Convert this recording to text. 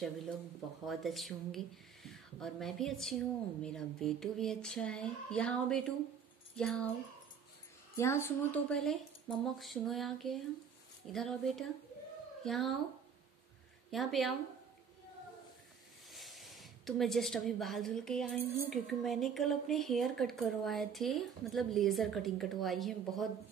सभी लोग बहुत अच्छे होंगे और मैं भी अच्छी हूँ, मेरा बेटू भी अच्छा है। यहाँ आओ बेटू, यहाँ आओ, यहाँ सुनो तो पहले मम्मा को सुनो, यहाँ के यहाँ इधर आओ बेटा, यहाँ आओ, यहाँ पे आओ। तो मैं जस्ट अभी बाल धुल के आई हूँ क्योंकि मैंने कल अपने हेयर कट करवाए थे, मतलब लेज़र कटिंग कटवाई है। बहुत।